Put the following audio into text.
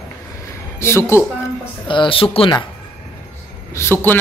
Sukuna. Sukuna.